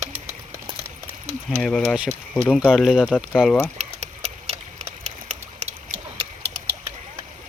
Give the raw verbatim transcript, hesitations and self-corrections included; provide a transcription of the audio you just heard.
हे बघा, असे फोडून काढले जातात कालवा.